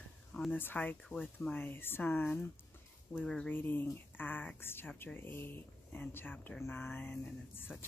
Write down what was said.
On this hike with my son, we were reading Acts chapter 8 and chapter 9, and it's such